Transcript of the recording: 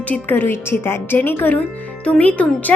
सूचित करू इच्छितात, जेणेकरून तुम्ही तुमच्या.